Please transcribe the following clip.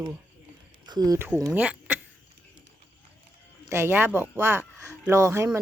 คือถุงเนี้ย แต่ย่าบอกว่ารอให้มัน